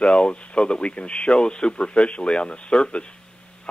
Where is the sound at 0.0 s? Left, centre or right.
Left.